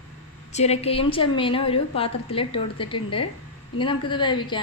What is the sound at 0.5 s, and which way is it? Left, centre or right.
A woman's voice, centre.